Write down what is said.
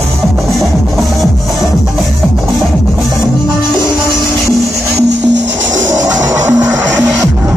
(no speech)